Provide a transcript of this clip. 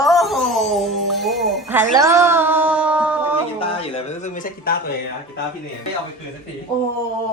โอ้โห ฮัลโหล มีกีตาร์อยู่เลยซึ่งไม่ใช่กีตาร์ตัวเองนะกีตาร์พี่เนมไม่เอาไปคืนสักที โอ้